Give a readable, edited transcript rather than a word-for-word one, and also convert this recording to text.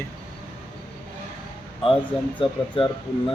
आज आमचा प्रचार पुन्हा.